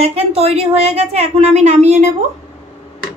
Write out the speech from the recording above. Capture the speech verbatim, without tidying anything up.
দেখেন তৈরি হয়ে গেছে, এখন আমি নামিয়ে নেব।